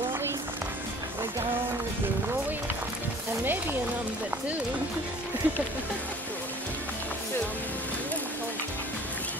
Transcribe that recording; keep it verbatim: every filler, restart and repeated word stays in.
Wowie. We're going to Wowie. And maybe a number two. Two.